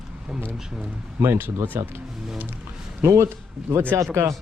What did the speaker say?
Та менше, наверное. Менше двадцятки. Да. Ну от двадцятка.